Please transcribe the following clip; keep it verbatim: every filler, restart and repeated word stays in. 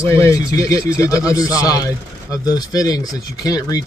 Way to get to the other side of those fittings that you can't reach.